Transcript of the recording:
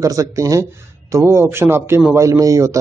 कर सकते हैं, तो वो ऑप्शन आपके मोबाइल में ही होता है।